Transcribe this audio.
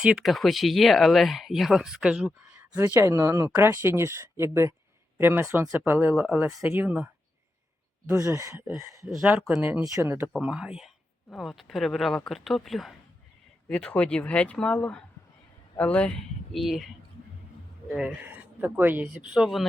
Сітка хоч і є, але я вам скажу, звичайно, ну, краще, ніж якби пряме сонце палило, але все рівно дуже жарко, нічого не допомагає. Ну, от, перебрала картоплю, відходів геть мало, але і такої зіпсованої.